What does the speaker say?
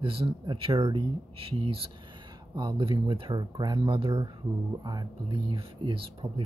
This isn't a charity. She's living with her grandmother, who I believe is probably